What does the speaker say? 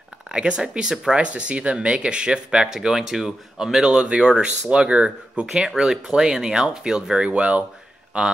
I guess I'd be surprised to see them make a shift back to going to a middle-of-the-order slugger who can't really play in the outfield very well.